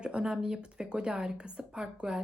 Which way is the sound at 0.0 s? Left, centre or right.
Right.